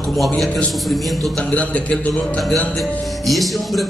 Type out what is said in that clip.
Como había aquel sufrimiento tan grande, aquel dolor tan grande, y ese hombre.